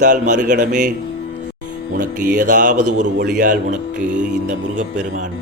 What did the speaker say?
மறுகணமே உனக்கு ஏதாவது ஒரு ஒளியால் உனக்கு இந்த முருகப்பெருமான்.